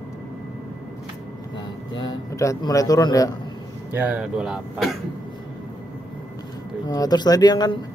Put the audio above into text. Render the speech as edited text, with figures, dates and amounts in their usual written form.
Nah, dia udah mulai turun ya. Ya, 28. Terus tadi yang kan.